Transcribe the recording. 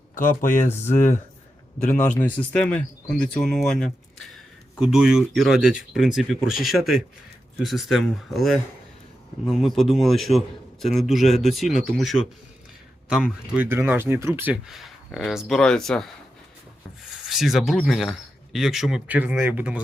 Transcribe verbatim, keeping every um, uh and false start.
Капає з дренажної системи кондиціонування, кудою і радять, в принципі, прочищати цю систему, але, ну, ми подумали, що це не дуже доцільно, тому що там в той дренажній трубці е, збираються всі забруднення, і якщо ми через неї будемо